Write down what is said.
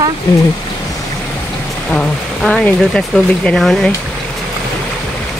Oh. Ay, dutas tubig tanawon ay.